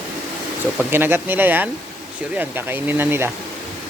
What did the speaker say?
So pag kinagat nila yan, sure yan, kakainin na nila.